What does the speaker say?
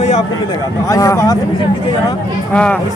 ही आपको मिलेगा। तो आइए बाहर से विजिट कीजिए यहाँ। हाँ।